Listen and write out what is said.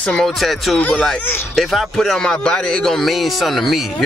Some more tattoos, but like, if I put it on my body, it gonna mean something to me. You